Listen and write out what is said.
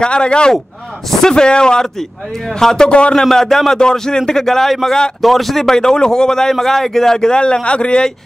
Aragaw sifeew arti hato ka horna maadaama doorashadii inta ka galaay magaa doorashadii Baydhowli kuga wadaay magaa gadaal gadaal lan akriyay.